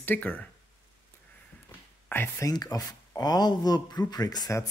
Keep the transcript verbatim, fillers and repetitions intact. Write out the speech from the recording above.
Sticker. I think of all the BlueBrixx sets.